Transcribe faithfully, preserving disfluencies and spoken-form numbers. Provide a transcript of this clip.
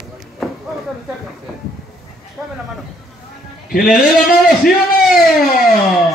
Vamos a lucharle. Dame la mano. Que le dé la mano, ¿sí o no?